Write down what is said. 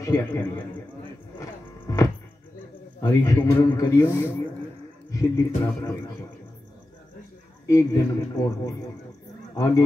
तपस्या करी, हरि सुमरन करियो, सिद्धि प्राप्त हुई। एक जन्म और दियो। आगे।